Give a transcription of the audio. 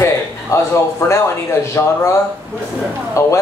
Okay, so for now I need a genre. A